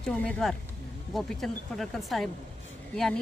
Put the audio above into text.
उमेदवार गोपीचंद पडळकर साहेब यांनी.